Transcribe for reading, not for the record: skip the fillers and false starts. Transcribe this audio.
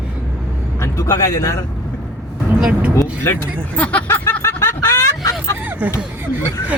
आणि तुका काय देणार? लड्डू. लड्डू.